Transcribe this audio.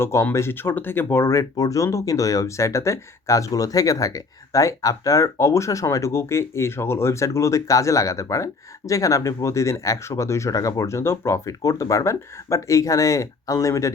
কম বেশি ছোট থেকে বড় রেট পর্যন্ত কিন্তু এই ওয়েবসাইটটাতে কাজগুলো থেকে থাকে। তাই আপনার অবসর সময়টুকুকে এই সকল ওয়েবসাইটগুলোতে কাজে লাগাতে পারেন, যেখানে আপনি প্রতিদিন 100 বা 200 টাকা পর্যন্ত প্রফিট করতে পারবেন। বাট এইখানে আনলিমিটেড।